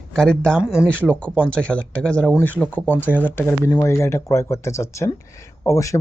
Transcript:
গাড়ির দাম 19,50,000 টাকা। যারা 19,50,000 টাকার বিনিময়ে এই গাড়িটা ক্রয় করতে চাচ্ছেন, অবশ্যই।